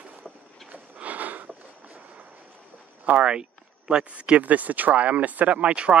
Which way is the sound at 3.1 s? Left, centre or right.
Right.